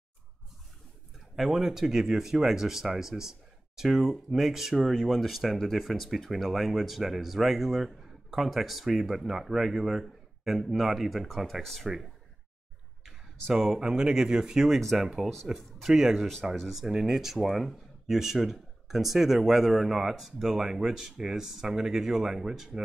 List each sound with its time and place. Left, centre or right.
1.3 s speech: centre
13.0 s a sound: centre
13.7 s speech: centre
14.7 s speech: centre